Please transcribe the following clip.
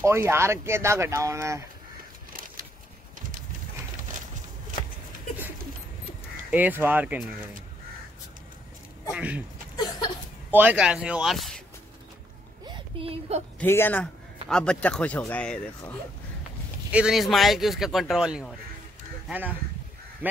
ओ यार केदा कड्ढां हून मैं? एह् सवार किन्नी करी। ओए कैसे हो हर्ष? ठीक हो। ठीक है ना? अब बच्चा खुश हो गया, ये देखो इतनी स्माइल कि उसका कंट्रोल नहीं हो रही है ना।